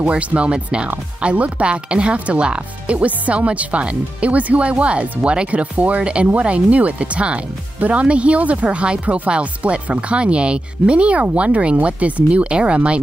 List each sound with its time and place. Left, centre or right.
0.0 s speech: right